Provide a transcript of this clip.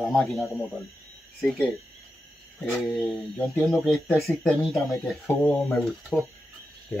La máquina como tal. Así que yo entiendo que este sistemita me quedó, me gustó. Que